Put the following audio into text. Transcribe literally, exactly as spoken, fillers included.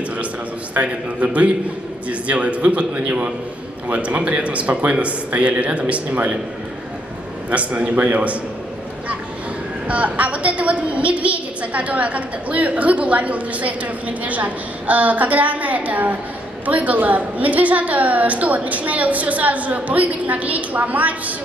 Уже сразу встанет на дыбы, сделает выпад на него. Вот, и мы при этом спокойно стояли рядом и снимали. Нас она не боялась. А вот эта вот медведица, которая когда рыбу ловила для своих трех медвежат, когда она это прыгала, медвежата что, начинали все сразу же прыгать, наглеть, ломать все.